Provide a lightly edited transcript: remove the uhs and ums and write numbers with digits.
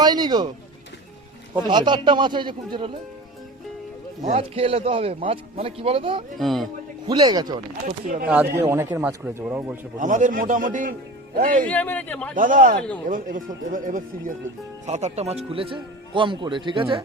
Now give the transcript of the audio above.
হয়নি গো, 7-8টা মাছ হয়েছে খুব জোর হলে। মাছ খেলে তো হবে, মাছ মানে কি বলতো, খুলে গেছে অনেক, সত্যি কথা। আজকে অনেকের মাছ খুলেছে, ওরাও বলছে প্রচুর। আমাদের মোটামুটি এই দাদা এবার সিরিয়াস বলছি, 7-8টা মাছ খুলেছে কম করে, ঠিক আছে।